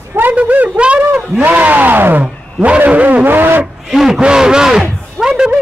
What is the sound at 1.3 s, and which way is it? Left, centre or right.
A man's voice, right.